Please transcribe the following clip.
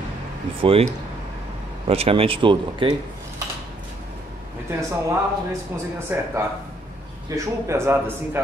E foi praticamente tudo, ok? A intenção lá, vamos ver se consigo acertar. Porque chumbo pesado assim, cara,